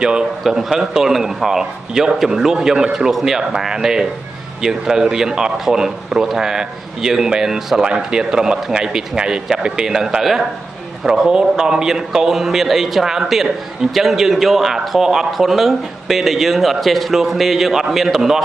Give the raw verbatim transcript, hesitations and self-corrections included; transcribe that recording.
យកកំហឹងទល់នឹងកំហល់ យកចំនួនយកមកឆ្លោះគ្នាអត់បានទេ។ យើងត្រូវរៀនអត់ធន់ ព្រោះថាយើងមិនមែនស្រឡាញ់គ្នាត្រឹមមួយថ្ងៃពីរថ្ងៃ ចាប់ពីពេលហ្នឹងទៅរហូតដល់មានកូនមានអីច្រើនទៀត។ អញ្ចឹងយើងយកអាធម៌អត់ធន់ហ្នឹង ពេលដែលយើងអត់ចេះឆ្លោះគ្នា យើងអត់មានទំនាស់។